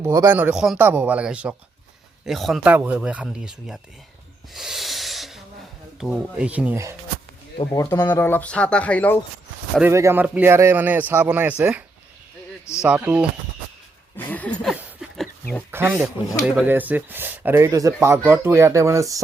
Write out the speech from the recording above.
বহবাই নোৱাৰি, খন্তা বহবা লগাইছক। এই খন্তা বহে বহে খান্দি আছোঁ ইয়াতে। তো এইখিনিয়ে। তো বৰ্তমান আৰু অলপ চাহ তাহ খাই লওঁ। আৰু এইভাগে আমাৰ প্লেয়াৰে মানে চাহ বনাই আছে। চাহটো মুখখন দেখোন। আৰু এইভাগে আছে। আৰু এইটো হৈছে পাকঘৰটো, ইয়াতে মানে।